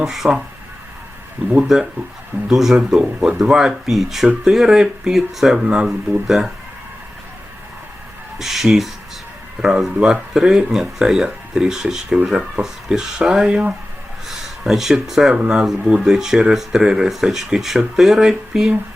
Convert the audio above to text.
Що буде дуже довго. 2π, 4π, це в нас буде 6. Раз, два, три. Ні, це я трішечки вже поспішаю. Значить, це в нас буде через три рисочки 4π.